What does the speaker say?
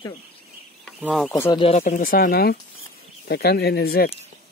Nah, kalau sudah diarahkan ke sana, tekan NZ.